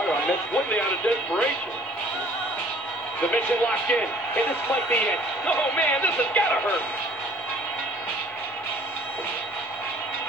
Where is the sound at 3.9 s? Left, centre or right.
Left.